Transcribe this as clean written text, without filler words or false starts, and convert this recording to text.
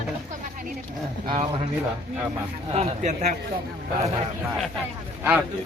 เอามาทางนี้เหรอเอามา ต้องเปลี่ยนทาง มามา อ้าว